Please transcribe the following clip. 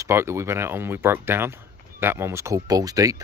Boat that we went out on, we broke down. That one was called Balls Deep.